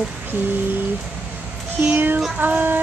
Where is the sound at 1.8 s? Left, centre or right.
Right.